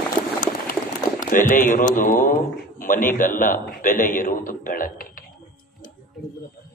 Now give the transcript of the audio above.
ಬೆಲೆ ಇರೋದು ಮನೆಗಲ್ಲ, ಬೆಲೆ ಇರುವುದು ಬೆಳಕಿಗೆ.